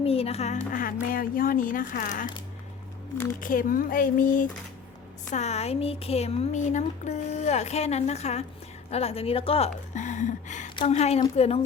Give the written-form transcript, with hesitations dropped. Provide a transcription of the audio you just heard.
มีนะคะ อาหารแมวยี่ห้อนี้นะคะ มีเข็มเอ้ยมี สายมีเข็มมีน้ำเกลือแค่นั้นนะคะ แล้วหลังจากนี้เราก็ ต้องให้น้ำเกลือน้อง